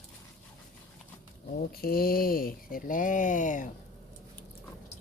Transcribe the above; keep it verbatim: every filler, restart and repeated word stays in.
โอเค เสร็จแล้ว